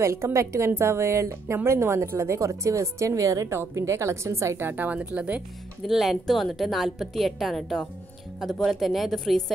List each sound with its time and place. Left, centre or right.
0.0 s a woman's voice: right; by 5.4 s centre
5.9 s a woman's voice: centre